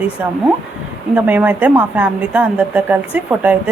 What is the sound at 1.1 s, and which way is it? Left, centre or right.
A woman's voice, centre.